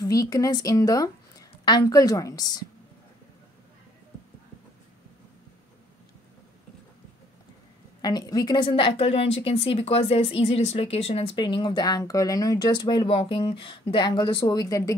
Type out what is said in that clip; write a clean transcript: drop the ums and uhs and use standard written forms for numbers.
Weakness in the ankle joints. And weakness in the ankle joints you can see because there's easy dislocation and spraining of the ankle, and just while walking the ankles are so weak that they